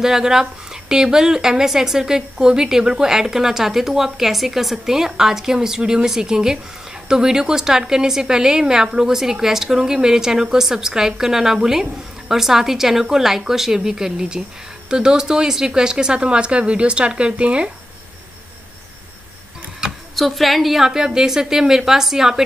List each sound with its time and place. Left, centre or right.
0.0 s speech: centre
20.2 s a woman's voice: centre
20.9 s speech: centre